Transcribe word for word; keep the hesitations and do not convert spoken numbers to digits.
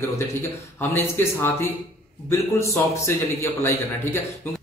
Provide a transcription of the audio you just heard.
होते हैं, ठीक है। हमने इसके साथ ही बिल्कुल सॉफ्ट से यानी कि अप्लाई करना है, ठीक है। क्योंकि।